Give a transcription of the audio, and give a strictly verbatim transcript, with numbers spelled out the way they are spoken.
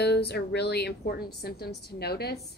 Those are really important symptoms to notice.